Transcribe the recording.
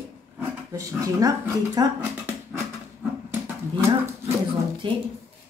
باش تجينا كيكة bien présentée.